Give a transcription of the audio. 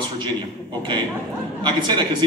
Virginia, okay? I can say that because